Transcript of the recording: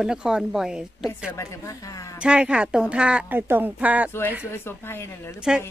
นครบ่อย ไม่สวยมาถึงพระคาม ใช่ค่ะ ตรงท่าไอ้ตรงพระ สวยสวยสมไพเนี่ยเหรอหรือ ใช่